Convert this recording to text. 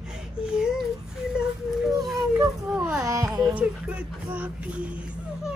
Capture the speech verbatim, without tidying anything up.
Yes, you love me. Yeah, good boy. Such a good puppy.